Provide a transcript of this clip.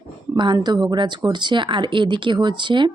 ভান্ত ভোগরাজ করছে। আর এদিকে হচ্ছে।